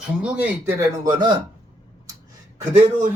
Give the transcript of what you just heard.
중궁에 있다라는 거는 그대로.